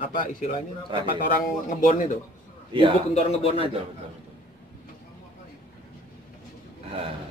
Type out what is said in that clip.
Apa istilahnya? Tempat orang ngebon itu. Iya. Gubuk untuk orang ngebon aja. Betul.